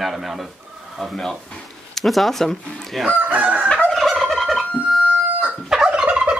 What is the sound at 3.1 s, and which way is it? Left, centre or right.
Chicken, right.